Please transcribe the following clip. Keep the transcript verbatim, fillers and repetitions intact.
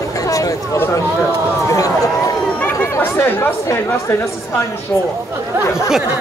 Was denn, was denn, was denn? Das ist meine Show.